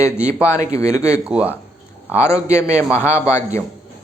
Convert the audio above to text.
దీపానికి వెలుగు ఎక్కువ. ఆరోగ్యమే మహాభాగ్యం.